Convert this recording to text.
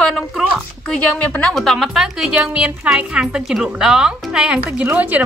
ធ្វើនំគ្រក់គឺយើងមានប៉ុណ្ណឹងបន្តមកទៅគឺយើងមានផ្នែកខាងទឹកជ្រលក់ម្ដងផ្នែកខាងទឹកជ្រលក់ជា។